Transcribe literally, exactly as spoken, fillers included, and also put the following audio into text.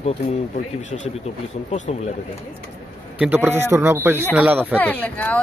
Που έχουν προκύψει ως επιτοπλίστων, πώς τον βλέπετε; Και είναι το πρώτο σας τουρνουά που παίζει στην Ελλάδα φέτος.